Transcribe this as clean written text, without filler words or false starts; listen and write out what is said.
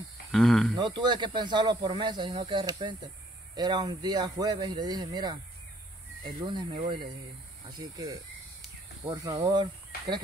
No tuve que pensarlo por meses, sino que de repente era un día jueves y le dije, mira, el lunes me voy, le dije. Así que, por favor, ¿crees que